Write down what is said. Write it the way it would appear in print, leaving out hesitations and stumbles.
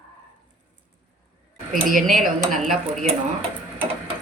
இப்போ இது எண்ணெயில் வந்து நல்லா பொரியணும்.